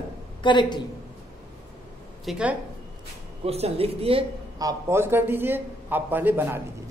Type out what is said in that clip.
correctly. ठीक है, question लिख दिए, आप पॉज कर दीजिए, आप पहले बना लीजिए।